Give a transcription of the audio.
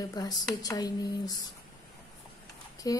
Bahasa Chinese. Okay.